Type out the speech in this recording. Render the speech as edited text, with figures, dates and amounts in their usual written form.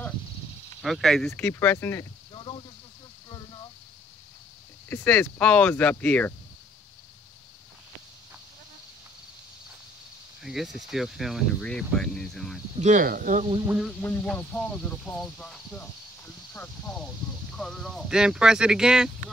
Okay, just keep pressing it. No, don't just good enough. It says pause up here. I guess it's still feeling the red button is on. Yeah, when you want to pause, it'll pause by itself. If you press pause, it'll cut it off. Then press it again?